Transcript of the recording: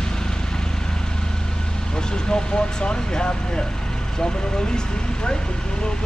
Of course, there's no forks on it, you have air. So I'm going to release the e-brake and do a little bit.